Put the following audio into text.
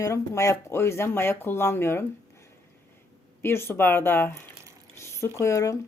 Maya, o yüzden maya kullanmıyorum. Bir su bardağı su koyuyorum.